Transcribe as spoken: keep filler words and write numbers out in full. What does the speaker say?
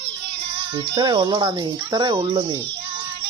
ഇത്രേ ഉള്ളടാ നീ, ഇത്രേ ഉള്ളു നീ.